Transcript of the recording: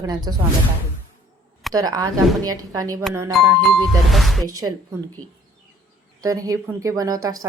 सगळ्यांचं स्वागत आहे. तर आज आपण या ठिकाणी बनवणार आहे विदर्भ स्पेशल फुनकी. तर हे फुनके बनवत असताना.